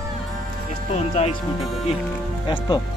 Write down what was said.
यस्तो हुन्छ आइस कुटेको, यस्तो।